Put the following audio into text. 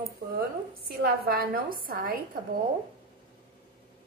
No pano, se lavar não sai, tá bom?